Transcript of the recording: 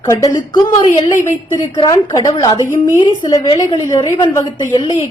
கடலுக்கும் ஒரு எல்லை வைத்திருக்கிறான் கடவுள். அதையும் மீறி சில வேளைகளில் இறைவன் வகுத்த எல்லையை